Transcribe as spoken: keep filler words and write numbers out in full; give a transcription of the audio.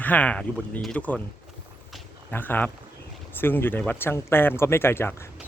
ห่าอยู่บนนี้ทุกคน นะครับ ซึ่งอยู่ในวัดช่างแต้มก็ไม่ไกลจาก